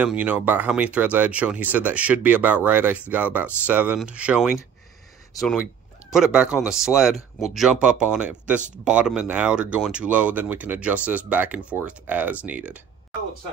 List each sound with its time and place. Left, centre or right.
0.0 s speech: centre